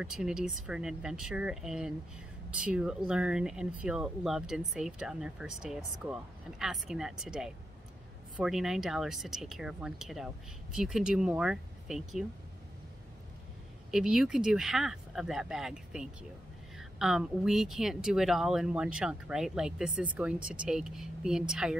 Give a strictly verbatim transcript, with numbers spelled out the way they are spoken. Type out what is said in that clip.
Opportunities for an adventure and to learn and feel loved and safe on their first day of school. I'm asking that today. forty-nine dollars to take care of one kiddo. If you can do more, thank you. If you can do half of that bag, thank you. Um, we can't do it all in one chunk, right? Like this is going to take the entire